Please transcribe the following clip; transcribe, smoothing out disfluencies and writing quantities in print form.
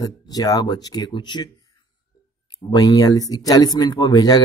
4 बज के कुछ 42 41 मिनट पर भेजा।